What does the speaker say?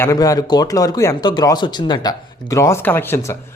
86 కోట్ల వరకు ఎంతో గ్రాస్ వచ్చిందంట, గ్రాస్ కలెక్షన్స్.